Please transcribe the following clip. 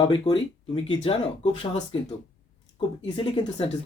করি তুমি কি জানো? খুব সহজ কিন্তু, খুব ইজিলি কিন্তু সেন্টেন্স।